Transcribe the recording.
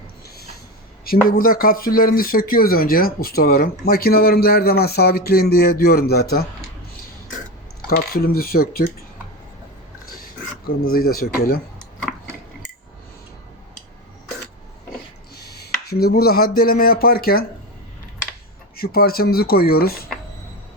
Şimdi burada kapsüllerimizi söküyoruz önce ustalarım. Makinalarımızı her zaman sabitleyin diye diyorum zaten. Kapsülümüzü söktük. Kırmızıyı da sökelim. Şimdi burada haddeleme yaparken şu parçamızı koyuyoruz.